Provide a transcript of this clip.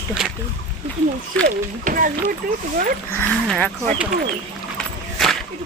একটু হাঁটি। হ্যাঁ, রাখো।